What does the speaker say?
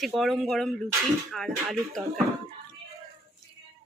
গরম গরম লুচি আর আলুর তরকারি।